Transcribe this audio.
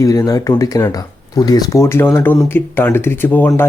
ഇട്ടുകൊണ്ടിരിക്കണ കേട്ടോ. പുതിയ സ്പോട്ടിൽ വന്നിട്ട് ഒന്നും കിട്ടാണ്ട് തിരിച്ചു പോകണ്ട.